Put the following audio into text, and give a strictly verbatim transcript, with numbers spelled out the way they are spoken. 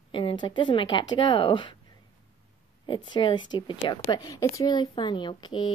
And then it's like, this is my cat to go. It's a really stupid joke, but it's really funny, okay?